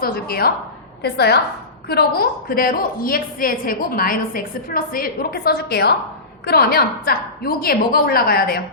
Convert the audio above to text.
써줄게요. 됐어요? 그러고 그대로 2x의 제곱 마이너스 x 플러스 1 이렇게 써줄게요. 그러면 자, 여기에 뭐가 올라가야 돼요?